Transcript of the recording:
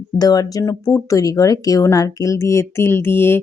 দেওয়ার জন্য পুর তৈরি করে। কেউ নারকেল দিয়ে, তিল দিয়ে।